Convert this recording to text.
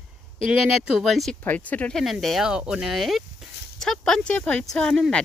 1년에 두 번씩 벌초를 했는데요. 오늘 첫 번째 벌초하는 날.